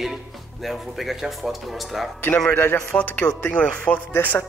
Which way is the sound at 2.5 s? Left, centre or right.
Left.